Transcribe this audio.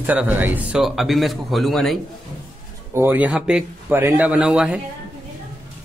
तरफ है गाइस। सो अभी मैं इसको खोलूंगा नहीं। और यहाँ पे एक परेंडा बना हुआ है।